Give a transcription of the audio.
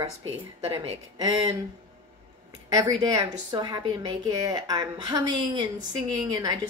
Recipe that I make. And every day I'm just so happy to make it. I'm humming and singing, and I just